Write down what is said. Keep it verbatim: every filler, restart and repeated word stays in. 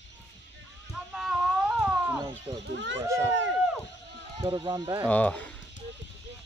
Janelle's got a big press up. Got to run back. Oh.